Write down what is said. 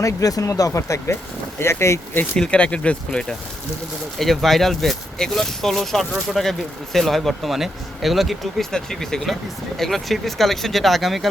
অনেক ড্রেসের মধ্যে অফার থাকবে। এই যে একটা এই সিল্কের একটা ড্রেস খুলো, এটা এই যে ভাইরাল ড্রেস, এগুলো 1600-1800 টাকায় সেল হয় বর্তমানে। এগুলো কি টু পিস না থ্রি পিস? এগুলো three piece collection, যেটা আগামীকাল।